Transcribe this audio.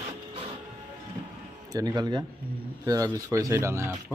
ये निकल गया। फिर अब इसको ऐसे ही डालना है आपको।